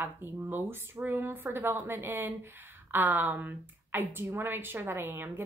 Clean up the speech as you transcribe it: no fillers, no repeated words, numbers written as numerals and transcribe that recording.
the most room for development in. I do want to make sure that I am getting